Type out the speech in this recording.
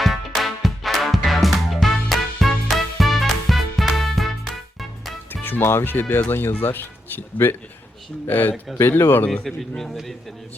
Şu mavi şeyde yazan yazılar. Evet, belli bu arada. Neyse, bilmeyenlere iteleyelim.